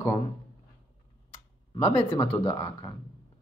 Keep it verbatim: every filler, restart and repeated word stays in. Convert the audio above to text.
מקום, מה בעצם התודעה כאן?